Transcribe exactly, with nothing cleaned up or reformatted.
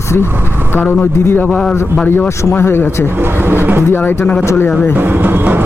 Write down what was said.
কারণ ওই দিদির আবার বাড়ি যাওয়ার সময় হয়ে গেছে, দিদি আড়াইটা নাগাদ চলে যাবে।